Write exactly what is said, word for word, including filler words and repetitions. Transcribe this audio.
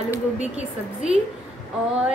आलू गोभी की सब्ज़ी और।